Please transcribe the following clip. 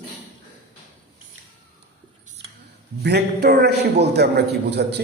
Vector রাশি বলতে আমরা কি বোঝাচ্ছি?